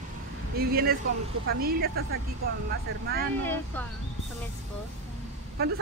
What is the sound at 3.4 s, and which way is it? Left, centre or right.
Speech, centre.